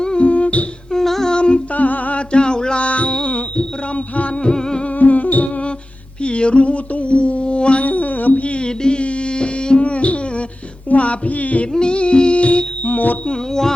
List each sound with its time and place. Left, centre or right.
0.2 s music: left
0.9 s humming: centre
1.3 s music: left
1.7 s music: left
2.3 s a sound: left
2.8 s music: left
4.4 s music: centre
4.9 s music: left
6.2 s a sound: left
7.9 s music: left
10.8 s a sound: left
11.7 s music: left
13.2 s music: centre